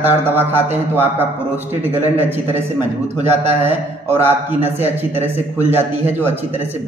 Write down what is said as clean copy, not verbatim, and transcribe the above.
लगातार दवा खाते हैं तो आपका प्रोस्टेट ग्लैंड अच्छी तरह से मजबूत हो जाता है और आपकी नसें अच्छी तरह से खुल जाती है, जो अच्छी तरह से।